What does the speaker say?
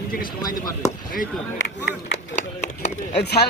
নিজেকে সামলাইতে পারবে। এই তো। স্যার।